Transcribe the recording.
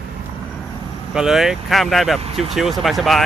ก็เลยข้ามได้แบบชิวๆสบายๆ